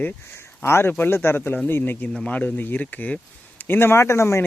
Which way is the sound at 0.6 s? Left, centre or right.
Left.